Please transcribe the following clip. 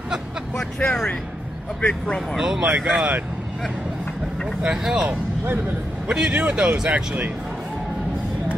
But carry a big Promart. Oh my God. What the hell? Wait a minute. What do you do with those, actually?